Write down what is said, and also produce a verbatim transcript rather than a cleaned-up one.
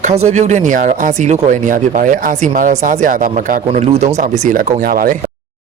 ခေါက်ဆွဲပြုတ်တဲ့နေရာတော့ R C လို့ခေါ်တဲ့နေရာဖြစ်ပါတယ်။ R C မှာတော့စားစရာသာမကကိုတို့လူသုံးဆောင်ပစ္စည်းလည်းအကုန်ရပါတယ်။